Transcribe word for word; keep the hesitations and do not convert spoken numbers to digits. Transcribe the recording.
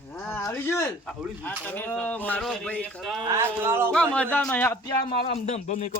હા, આવડી ગયું ને? આવડી ગયું. મારો ભાઈ ખરો. હા, કોઈ મજા નહીં આપતી આ મારા આમ ધંધો નહીં.